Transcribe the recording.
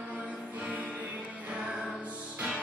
With bleeding hands.